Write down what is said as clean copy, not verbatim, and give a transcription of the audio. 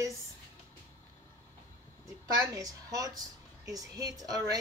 The pan is hot, it's heat already.